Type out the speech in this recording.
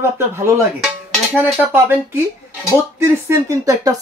আপনার ভালো লাগে। এখানে একটা পাবেন কি 32 সিএম কিন্তু একটা।